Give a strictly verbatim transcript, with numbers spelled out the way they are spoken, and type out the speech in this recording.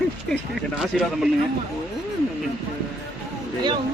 என்ன ஆசீர்வாதம் பண்ணுங்க.